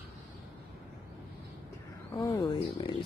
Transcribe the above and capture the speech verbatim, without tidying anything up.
Totally amazing.